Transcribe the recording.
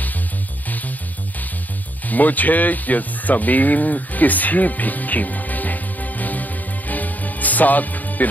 मुझे ये जमीन किसी भी कीमत में 7 दिन।